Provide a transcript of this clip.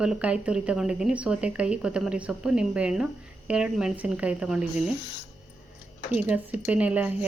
ಕಾಯಿ ತುರಿ ತೊಗೊಂಡಿದ್ದೀನಿ, ಸೌತೆಕಾಯಿ, ಕೊತ್ತಂಬರಿ ಸೊಪ್ಪು, ನಿಂಬೆಹಣ್ಣು, 2 ಮೆಣಸಿನ್ಕಾಯಿ ತೊಗೊಂಡಿದ್ದೀನಿ. ಈಗ ಸಿಪ್ಪೆನೆಲ್ಲ.